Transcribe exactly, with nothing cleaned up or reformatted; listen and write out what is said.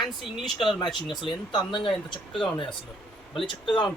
Fancy English colour matching. అసలు ఎంత అందంగా, ఎంత చక్కగా ఉన్నాయి అసలు, భలే చక్కగా.